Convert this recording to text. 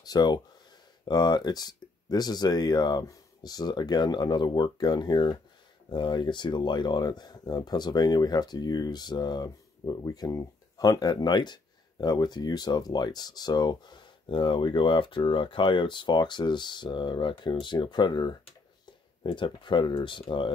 So this is again another work gun here. You can see the light on it. In Pennsylvania, we have to use, we can hunt at night with the use of lights. So we go after coyotes, foxes, raccoons, you know, predator, any type of predators.